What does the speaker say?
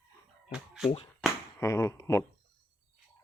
อู้ หางหมด